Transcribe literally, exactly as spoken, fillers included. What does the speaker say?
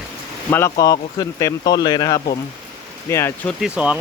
มะละกอก็ขึ้นเต็มต้นเลยนะครับผม เนี่ยชุดที่สอง